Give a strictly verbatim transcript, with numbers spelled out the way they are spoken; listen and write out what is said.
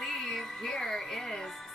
Here is.